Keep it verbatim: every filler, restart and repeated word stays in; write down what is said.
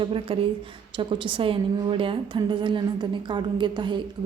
प्रकारे चाकूच्या साहाय्याने मी वड्या थंड झाल्यानंतर काढून घेत आहे.